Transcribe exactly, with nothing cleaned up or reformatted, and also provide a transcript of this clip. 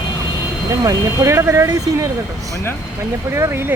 എന്റെ മഞ്ഞപ്പൊടിയുടെ പരിപാടി സീനായിരുന്നു കേട്ടോ. മഞ്ഞ മഞ്ഞപ്പൊടിയുടെ റീലേ.